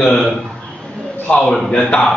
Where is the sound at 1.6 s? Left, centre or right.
Centre.